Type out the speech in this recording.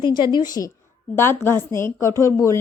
दिवशी दात घासणे, कठोर बोलणे.